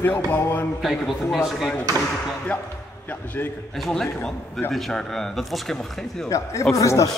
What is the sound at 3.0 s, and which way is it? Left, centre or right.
Speech, left.